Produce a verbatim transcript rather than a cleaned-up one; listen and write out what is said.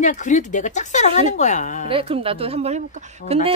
그냥 그래도 내가 짝사랑하는 거야. 그래? 그럼 나도 한번 해볼까? 어, 근데.